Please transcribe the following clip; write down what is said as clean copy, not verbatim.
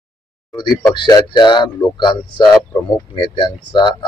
विरोधी पक्षाच्या लोकांचा, प्रमुख नेत्यांचा.